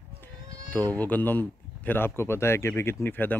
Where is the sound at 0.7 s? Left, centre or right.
Left.